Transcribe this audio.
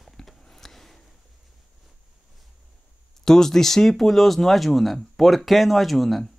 Tus discípulos no ayunan. ¿Por qué no ayunan?